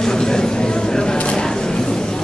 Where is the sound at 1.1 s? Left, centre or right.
Left.